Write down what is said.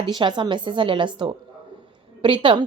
दिशाचा message आलेला असतो. प्रीतम.